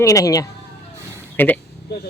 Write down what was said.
Inahin niya. Hindi.